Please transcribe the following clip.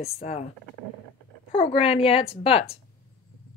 This program yet, but